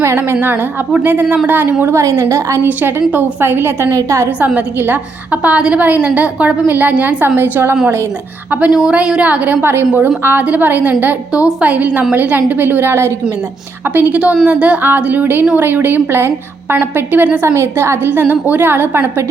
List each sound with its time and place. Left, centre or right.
0.0 s a woman's voice: right
1.0 s a woman's voice: right
1.8 s a woman's voice: right
2.6 s a woman's voice: right
8.6 s a woman's voice: centre; by 13.1 s right
14.1 s a woman's voice: centre
17.5 s a woman's voice: right